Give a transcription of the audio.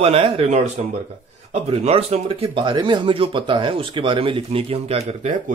बनाया Reynolds number का। अब रेनॉल्ड्स नंबर के बारे में हमें जो पता है उसके बारे में लिखने की हम क्या करते हैं,